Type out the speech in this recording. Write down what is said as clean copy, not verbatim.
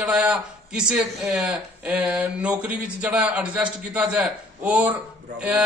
जेह्ड़ा ऐ किसे नौकरी बिच जेह्ड़ा एडजस्ट कीता जाए। और